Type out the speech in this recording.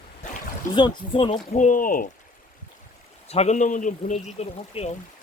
우선 주워 놓고 작은 놈은 좀 보내주도록 할게요.